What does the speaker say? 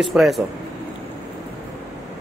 Espresso.